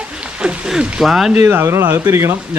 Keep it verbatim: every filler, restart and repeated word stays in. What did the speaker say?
Plan ചെയ്ത് അവനോട് അകത്തിരിക്കണം.